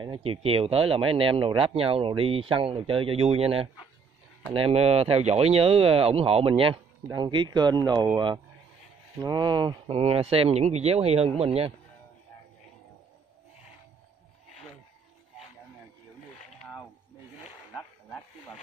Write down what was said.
Nó chiều chiều tới là mấy anh em đồ ráp nhau rồi đi săn rồi chơi cho vui nha nè. Anh em theo dõi nhớ ủng hộ mình nha, đăng ký kênh rồi nó xem những video hay hơn của mình nha. Chiều đi thể thao, đi cái lắc lắc.